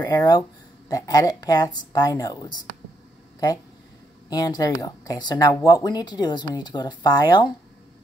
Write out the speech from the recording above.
Arrow, the edit paths by nodes. Okay, and there you go. Okay, so now what we need to do is we need to go to File,